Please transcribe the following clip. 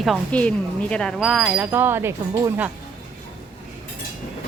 ของกิน มีกระดาษไหว้ แล้วก็เด็กสมบูรณ์ค่ะ